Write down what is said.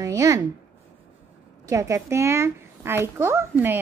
क्या कहते हैं आई को? नयन।